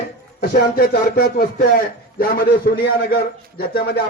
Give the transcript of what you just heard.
असे आमच्या 4-5 वस्त्या आहे, ज्यामध्ये सोनिया नगर, ज्याच्यामध्ये.